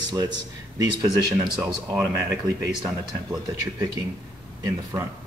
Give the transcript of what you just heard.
Slits. These position themselves automatically based on the template that you're picking in the front.